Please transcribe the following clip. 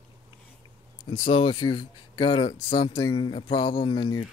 And so if you've got a problem and you